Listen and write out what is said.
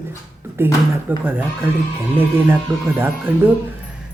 ತುಟಿಗೆ ಏನು ಹಾಕಬೇಕು ಅದು ಹಾಕೊಳ್ರಿ, ಕೆನ್ನೆಗೆ ಏನು ಹಾಕಬೇಕು ಅದು ಹಾಕ್ಕೊಂಡು.